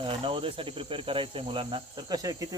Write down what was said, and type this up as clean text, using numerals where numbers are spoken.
नवोदयसाठी prepare करायचं आहे मुलांना, तर कसे किती?